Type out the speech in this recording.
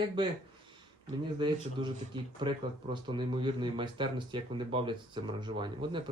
Якби, мені здається, дуже такий приклад просто неймовірної майстерності, як вони бавляться цим аранжуванням. Одне.